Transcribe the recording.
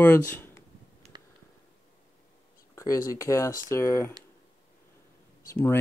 Swords, Crazy Caster, some.